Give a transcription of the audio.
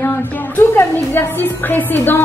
Tout comme l'exercice précédent,